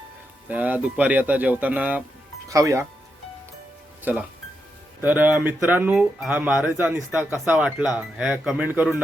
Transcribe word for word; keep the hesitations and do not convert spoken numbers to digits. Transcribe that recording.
त्या दुपारी आता जेवताना खाऊया. चला तर अ, मित्रांनो, हा मारेचा निस्ता कसा वाटला हे कमेंट करून.